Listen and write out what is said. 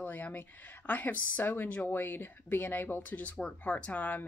I mean, I have so enjoyed being able to just work part-time.